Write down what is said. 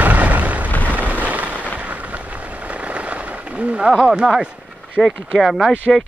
Oh, nice. Shaky cam. Nice shaky.